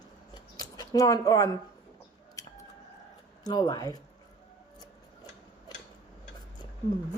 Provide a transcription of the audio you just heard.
งอนอ่อน งอไหว